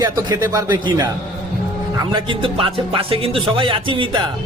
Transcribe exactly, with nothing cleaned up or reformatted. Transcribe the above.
এত খেতে পারবে কিনা। আমরা কিন্তু পাশে পাশে কিন্তু সবাই আছি মিতা।